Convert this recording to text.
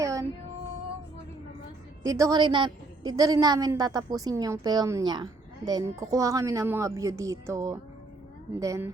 Yun. Dito rin namin tatapusin yung film niya. Then, kukuha kami ng mga view dito. And then,